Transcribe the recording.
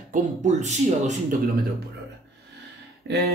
Compulsiva a 200 kilómetros por hora.